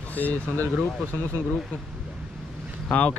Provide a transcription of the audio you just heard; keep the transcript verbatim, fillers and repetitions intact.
Sí, son del grupo, somos un grupo. Ah, ok.